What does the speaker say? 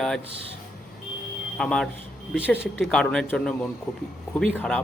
আজ আমার বিশেষ একটি কারণের জন্য মন খুবই খুবই খারাপ।